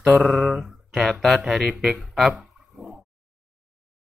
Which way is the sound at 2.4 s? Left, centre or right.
Centre.